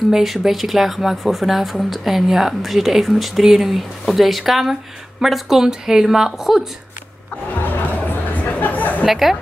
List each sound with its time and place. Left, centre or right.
0.1 s speech: centre
7.6 s music: left
9.0 s speech: centre